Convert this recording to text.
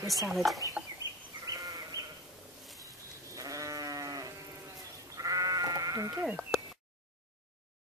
The salad. There we go.